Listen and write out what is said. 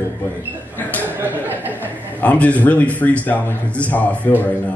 But I'm just really freestyling because this is how I feel right now.